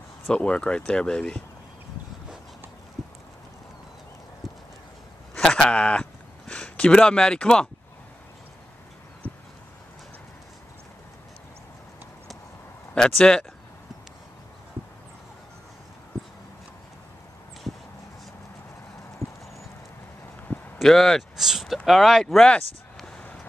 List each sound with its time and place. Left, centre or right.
0.3 s speech: centre
5.3 s a sound: centre
13.2 s speech: centre
19.2 s clip-clop: left
20.5 s a sound: centre
20.8 s speech: centre